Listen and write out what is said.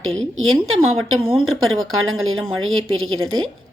எந்த மாவட்டம் 3 பருவ காலங்களிலும் மழையை பெறுகிறது?